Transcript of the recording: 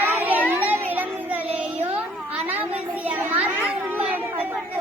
எந்த விலங்குகளையும் அனாவசியமா துன்படுத்த.